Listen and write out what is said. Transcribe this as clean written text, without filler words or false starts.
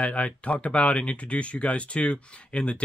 I talked about and introduced you guys to in the